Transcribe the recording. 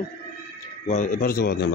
Bardzo ładna.